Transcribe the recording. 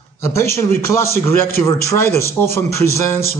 A patient with classic reactive arthritis often presents